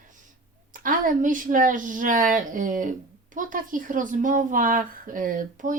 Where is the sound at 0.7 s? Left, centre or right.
Right.